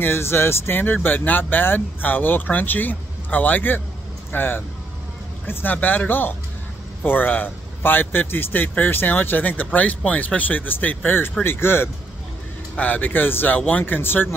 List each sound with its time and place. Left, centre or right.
0.0 s speech: left
12.7 s speech: left